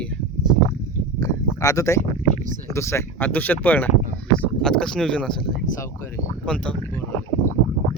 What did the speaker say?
आदत आहे, दुसरा आहे. आज दुसऱ्यात पळणार. आज कसं नियोजन असेल? सावकार आहे. कोणता? बोरवले.